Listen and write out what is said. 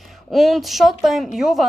Und schaut beim Jovan.